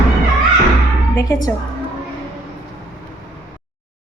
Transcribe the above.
দেখেছো?